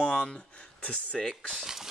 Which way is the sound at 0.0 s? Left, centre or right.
Left.